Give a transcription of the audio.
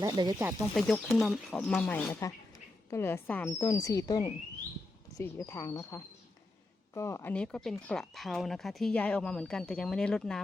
และเดี๋ยวจะจัดต้องไปยกขึ้นมาใหม่นะคะ ก็เหลือ3ต้น4ต้น4กระถางนะคะ ก็อันนี้ก็เป็นกระเพรานะคะ ที่ย้ายออกมาเหมือนกันแต่ยังไม่ได้รดน้ำ